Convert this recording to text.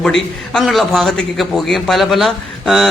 അങ്ങനെയുള്ള ഭാഗത്തേക്കൊക്കെ പോവുകയും പല പല